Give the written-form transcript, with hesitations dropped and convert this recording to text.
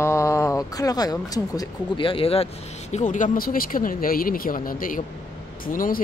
컬러가 엄청 고급이야. 얘가 이거 우리가 한번 소개시켜놨는데 내가 이름이 기억 안 나는데 이거 분홍색.